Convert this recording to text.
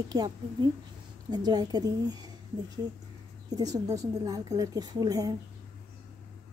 कि आप लोग भी एंजॉय करिए। देखिए कितने सुंदर सुंदर लाल कलर के फूल हैं।